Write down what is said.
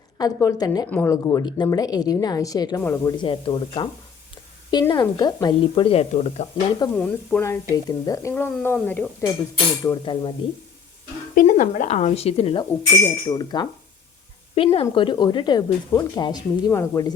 അതുപോലെ തന്നെ മുളക് പൊടി, നമ്മുടെ എരിവിന് ആവശ്യമായിട്ടുള്ള മുളക് പൊടി ചേർത്ത് കൊടുക്കാം. പിന്നെ നമുക്ക് മല്ലിപ്പൊടി ചേർത്ത് കൊടുക്കാം. ഞാനിപ്പോൾ 3 സ്പൂണാണ് ഇട്ട് വയ്ക്കുന്നത്. നിങ്ങൾ 1-1.5 ടേബിൾ സ്പൂൺ ഇട്ട് കൊടുത്താൽ മതി. പിന്നെ നമ്മുടെ ആവശ്യത്തിനുള്ള ഉപ്പ് ചേർത്ത് കൊടുക്കാം. പിന്നെ നമുക്കൊരു 1 ടേബിൾ സ്പൂൺ കാശ്മീരി മുളക് പൊടി.